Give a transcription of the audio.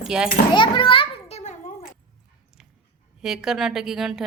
आहे. हे कर्नाटकी गंठण.